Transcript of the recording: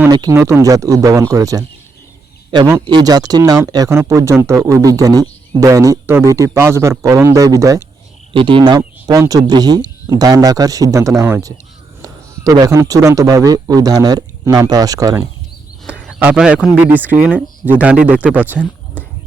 একটি নতুন জাত উদ্ভাবন করেছেন এবং এই জাতটির নাম এখনও পর্যন্ত ওই বিজ্ঞানী দেয়নি। তবে এটি 5বার ফলন দেয় বিধায় এটির নাম পঞ্চব্রীহি ধান রাখার সিদ্ধান্ত নেওয়া হয়েছে। তবে এখনও চূড়ান্তভাবে ওই ধানের নাম প্রকাশ করেনি। আপনারা এখন ভিডিও স্ক্রিনে যে ধানটি দেখতে পাচ্ছেন,